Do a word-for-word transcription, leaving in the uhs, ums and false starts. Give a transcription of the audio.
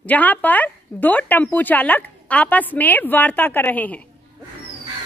जहां पर दो टेम्पू चालक आपस में वार्ता कर रहे हैं।